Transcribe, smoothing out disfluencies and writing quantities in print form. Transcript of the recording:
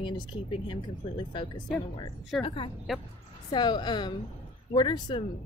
And just keeping him completely focused on the work. Sure. Okay. Yep. So, what are some